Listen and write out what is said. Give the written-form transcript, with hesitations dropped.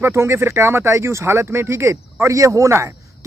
होंगे, फिर क़यामत आएगी उस हालत में, ठीक है। और ये होना है।